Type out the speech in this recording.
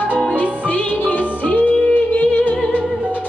Были синие, синие.